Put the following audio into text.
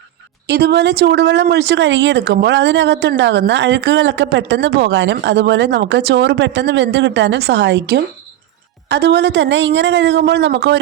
ഇതുപോലെ ചൂടുവെള്ളം ഒഴിച്ച് കഴുകിയെടുക്കുമ്പോൾ അതിനകത്തുണ്ടാകുന്ന അഴുക്കുകളൊക്കെ പെട്ടെന്ന് പോകാനും അതുപോലെ നമുക്ക് ചോറ് പെട്ടെന്ന് വെന്ത് കിട്ടാനും സഹായിക്കും. അതുപോലെ തന്നെ ഇങ്ങനെ കഴുകുമ്പോൾ നമുക്ക്